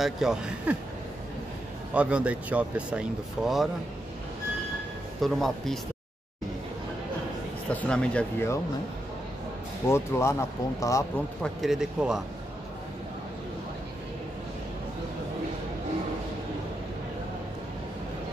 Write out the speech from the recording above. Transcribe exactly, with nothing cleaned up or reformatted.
Aqui, ó. O avião da Etiópia saindo fora. Tô numa pista de estacionamento de avião, né? O outro lá na ponta lá, pronto para querer decolar.